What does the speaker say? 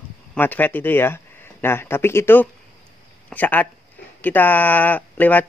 MOSFET itu ya. Nah, tapi itu saat kita lewat